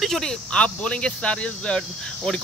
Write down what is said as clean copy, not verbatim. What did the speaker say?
छोटी आप बोलेंगे sir is.